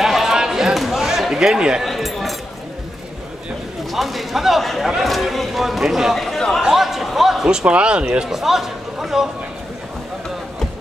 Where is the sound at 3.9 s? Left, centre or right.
Centre.